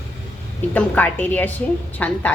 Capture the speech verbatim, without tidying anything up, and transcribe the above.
एकदम काटेरी असे छान.